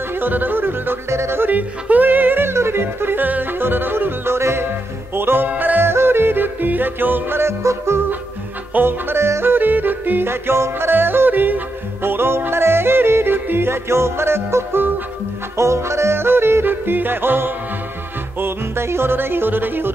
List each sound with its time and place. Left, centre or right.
0.1 s music: right
1.5 s yodeling: right
5.1 s music: right
5.5 s yodeling: right
15.5 s yodeling: right